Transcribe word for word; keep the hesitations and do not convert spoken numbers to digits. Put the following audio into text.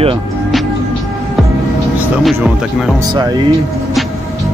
Estamos juntos, aqui nós vamos sair.